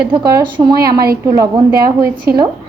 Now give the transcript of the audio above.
সেদ্ধ করার সময় আমার একটু লবণ দেওয়া হয়েছিল।